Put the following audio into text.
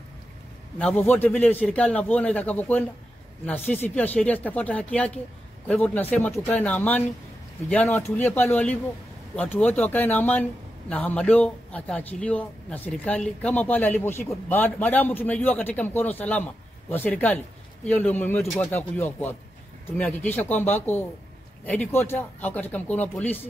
Na vovote vile serikali inavyoona itakavyokwenda, na sisi pia sheria zitafuata haki yake. Kwa hivyo tunasema tukae na amani, vijana watulie pale walivyo, watu wote wakae na amani, na Hamado ataachiliwa na serikali kama pale aliposhikwa, madamu tumejua katika mkono salama wa serikali. Hiyo ndio muhimu wetu, kwa tunataka kujua kwa wapi. Tumehakikisha kwamba ako headquarter au katika mkono wa polisi.